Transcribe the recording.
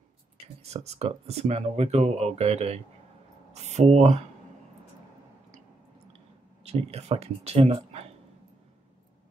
Okay, so it's got this amount of wiggle. I'll go to 4. Gee, if I can turn it.